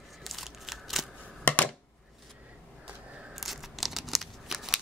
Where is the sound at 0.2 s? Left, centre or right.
Centre.